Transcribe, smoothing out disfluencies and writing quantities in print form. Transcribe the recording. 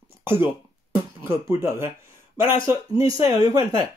Men alltså, ni ser ju själv här.